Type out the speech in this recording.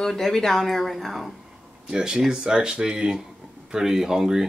Debbie Downer right now. Yeah, she's actually pretty hungry.